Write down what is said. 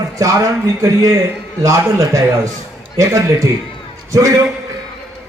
ચારણ દીકરીએ લાડ લટાવ્યા છે. એક જ લીટી. શું કીધું?